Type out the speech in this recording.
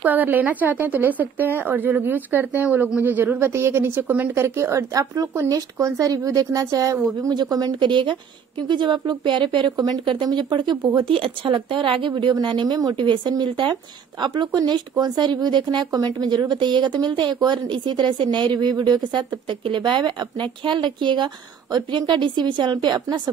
को अगर लेना चाहते हैं तो ले सकते हैं, और जो लोग यूज करते हैं वो लोग मुझे जरूर बताइएगा नीचे कमेंट करके। और आप लोग को नेक्स्ट कौन सा रिव्यू देखना चाहे वो भी मुझे कमेंट करिएगा, क्योंकि जब आप लोग प्यारे प्यारे कमेंट करते हैं मुझे पढ़ के बहुत ही अच्छा लगता है और आगे वीडियो बनाने में मोटिवेशन मिलता है। तो आप लोग को नेक्स्ट कौन सा रिव्यू देखना है कमेंट में जरूर बताइएगा। तो मिलते हैं एक और इसी तरह से नए रिव्यू वीडियो के साथ, तब तक के लिए बाय बाय, अपना ख्याल रखिएगा और प्रियंका DCB channel पे अपना।